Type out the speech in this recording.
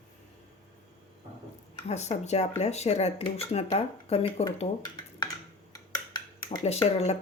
हा सब्जा आपल्या शरीरातली उष्णता कमी करतो, आपल्या शरीराला.